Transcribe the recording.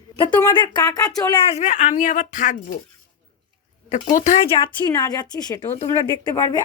তা তোমাদের কাকা চলে আসবে, আমি আবার থাকবো। তা কোথায় যাচ্ছি না যাচ্ছি সেটাও তোমরা দেখতে পারবে।